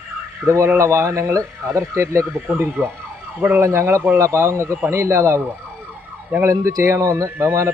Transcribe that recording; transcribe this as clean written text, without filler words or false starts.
ഇതുപോലുള്ള വാഹനങ്ങൾ അതർ സ്റ്റേറ്റിലേക്ക് പൊയ്ക്കൊണ്ടിരിക്കുക. ഇവിടെയുള്ള ഞങ്ങളെപ്പോലുള്ള പാവങ്ങൾക്ക് പണിയില്ലാതാവുക. ഞങ്ങൾ എന്ത് ചെയ്യണമെന്ന് ബഹുമാന.